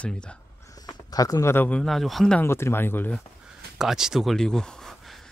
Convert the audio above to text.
가끔 가다 보면 아주 황당한 것들이 많이 걸려요. 까치도 걸리고.